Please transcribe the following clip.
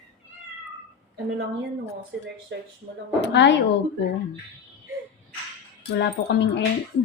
Ano lang yan, no? Sinearch-search mo lang yan. Ay, opo. Wala po kaming.